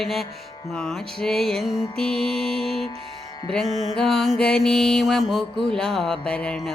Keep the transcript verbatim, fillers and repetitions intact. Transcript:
ಮಾಶ್ರಯಂತಿ ಭೃಂಗಾಂಗನೇವ ಮುಕುಲಾಭರಣ.